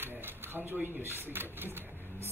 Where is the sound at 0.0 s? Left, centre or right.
Right.